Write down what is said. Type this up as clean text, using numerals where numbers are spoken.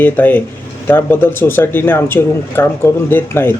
येत आहे. त्याबद्दल सोसायटीने आमचे रूम काम करून देत नाहीत.